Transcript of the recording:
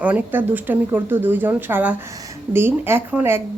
অনেকটা দুষ্টামি করতো দুইজন সারা দিন। এখন।